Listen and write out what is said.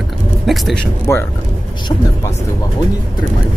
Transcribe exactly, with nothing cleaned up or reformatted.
Next station, Боярка. Щоб не впасти у вагоні, тримайте.